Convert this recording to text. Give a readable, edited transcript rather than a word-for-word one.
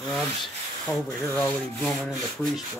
Rob's over here already grooming in the pre-spray.